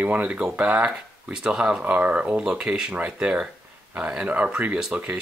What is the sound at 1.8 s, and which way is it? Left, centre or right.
Speech, right.